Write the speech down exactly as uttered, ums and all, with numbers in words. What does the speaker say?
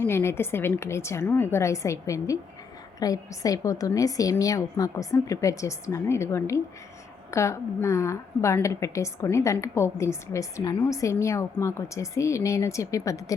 నేనైతే సెవెన్కి లేచాను. ఇగో రైస్ అయిపోయింది. రైస్ అయిపోతూనే సేమియా ఉప్మా కోసం ప్రిపేర్ చేస్తున్నాను. ఇదిగోండి, ఒక బాండలు పెట్టేసుకొని దానికి పోపు దినుసులు వేస్తున్నాను. సేమియా ఉప్మాకు వచ్చేసి నేను చెప్పే పద్ధతి.